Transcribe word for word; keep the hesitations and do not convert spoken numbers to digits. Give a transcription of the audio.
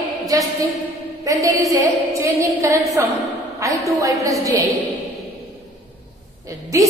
Just think, when there is a change in current from I to I plus D I, this.